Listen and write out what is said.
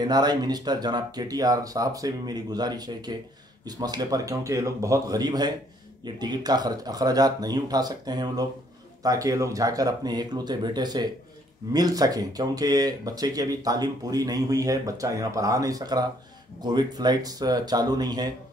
NRI minister जनाब KTR साहब से भी मेरी गुजारिश है कि इस मसले पर, क्योंकि ये लोग बहुत गरीब हैं, ये टिकट का अखराजात नहीं उठा सकते हैं वो लोग, ताकि ये लोग जाकर अपने एकलौते बेटे से मिल सकें, क्योंकि बच्चे की अभी तालीम पूरी नहीं हुई है, बच्चा यहाँ पर आ नहीं सक रहा, कोविड फ्लाइट्स चालू नहीं है।